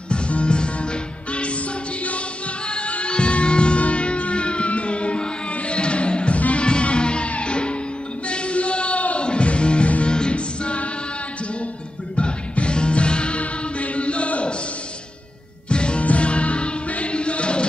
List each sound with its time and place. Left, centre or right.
0.1 s music: left
2.7 s music: left
12.2 s music: left
15.7 s music: left